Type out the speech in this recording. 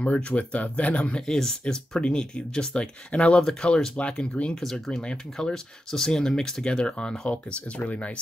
Merged with Venom is pretty neat. He just like, and I love the colors black and green because they're Green Lantern colors. So seeing them mixed together on Hulk is really nice.